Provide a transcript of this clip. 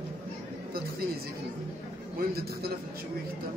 Tatxtini zik-nni. Muhim, da textalaf cwi ttaman.